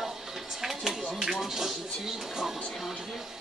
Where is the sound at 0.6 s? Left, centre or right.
Centre.